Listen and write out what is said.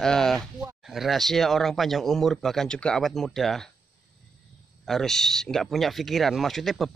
Rahasia orang panjang umur bahkan juga awet muda harus nggak punya pikiran. Maksudnya.